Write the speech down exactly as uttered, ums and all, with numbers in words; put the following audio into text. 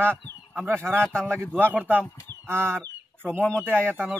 আমরা সারা তান লাগি দোয়া করতাম আর সময় মতে আইয়া তানোর।